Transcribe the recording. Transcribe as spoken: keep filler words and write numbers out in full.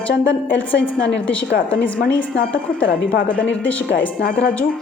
Chandan, health ಸೈನ್ಸ್ನ ನಿರ್ದೇಶಕ ತಮೀಜ್ ಮಣಿ, ಸ್ನಾತಕೋತ್ತರ ವಿಭಾಗದ ನಿರ್ದೇಶಕ ಎಸ್ ನಾಗರಾಜು.